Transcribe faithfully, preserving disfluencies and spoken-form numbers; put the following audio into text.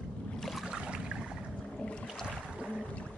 (no speech)